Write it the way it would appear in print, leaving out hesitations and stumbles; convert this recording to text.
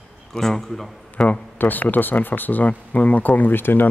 Größeren Kühler. Ja, das wird das Einfachste sein. Muss ich mal gucken, wie ich den dann